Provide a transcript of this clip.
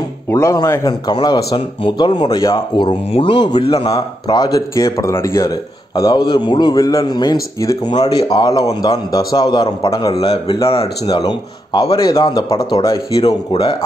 உலகநாயகன் கமலஹாசன் முதல் முறையாக ஒரு முழு வில்லனா ப்ராஜெக்ட் கே படத்தில் நடிக்கிறார். அதாவது முழு வில்லன் மீன்ஸ் இதுக்கு முன்னாடி ஆளவந்தான், தசாவதாரம் படங்களில் வில்லனா நடிச்சிருந்தாலும் அவரே தான் அந்த படத்தோட ஹீரோவும் கூட.